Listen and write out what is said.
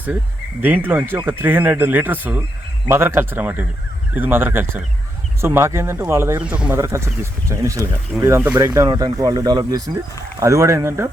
దీంట్లోంచి ఒక 300 litres mother culture అన్నమాట. ఇది mother culture. So మాకేంటంటే వాళ్ళ దగ్గర నుంచి ఒక మదర్ కల్చర్ తీసుకొచ్చాం ఇనిషియల్గా. ఇదంతా బ్రేక్ డౌన్ అవడానికి వాళ్ళు డెవలప్ చేసింది. అది కూడా ఏంటంటే.